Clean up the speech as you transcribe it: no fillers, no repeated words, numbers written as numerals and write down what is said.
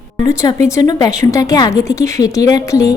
আলু চপের জন্য বেসনটাকে আগে থেকে ফেটিয়ে রাখলে